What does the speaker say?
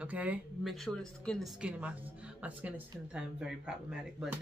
Okay, make sure the skin is skinny. My skin is sometimes very problematic, but.